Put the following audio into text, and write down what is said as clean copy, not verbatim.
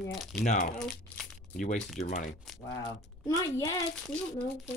Yet. No. You wasted your money. Wow. Not yet. We don't know.